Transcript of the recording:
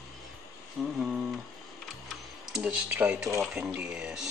Let's try to open this.